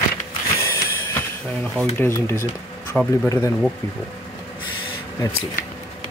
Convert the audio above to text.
I don't know how intelligent is it. Probably better than woke people. Let's see.